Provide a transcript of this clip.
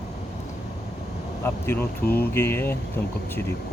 앞뒤로 두 개의 등껍질이 있고.